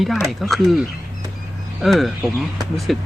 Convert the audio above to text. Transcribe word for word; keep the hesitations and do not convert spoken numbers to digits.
ได้ก็คือ เออ ผมรู้สึก